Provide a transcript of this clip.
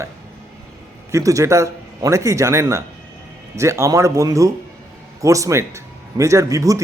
কিন্তু যেটা অনেকেই জানেন না যে আমার বন্ধু কোর্সমেট মেজর বিভূতি।